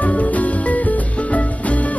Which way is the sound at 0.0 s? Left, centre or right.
Left.